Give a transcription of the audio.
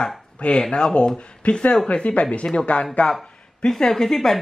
เพจนะครับผม Pixel Crazy 8 Bit เช่นเดียวกันกับ Pixel Crazy 8